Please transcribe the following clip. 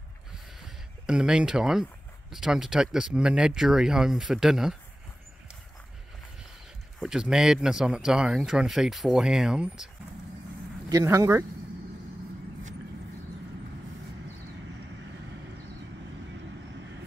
In the meantime, it's time to take this menagerie home for dinner, which is madness on its own, trying to feed four hounds. Getting hungry?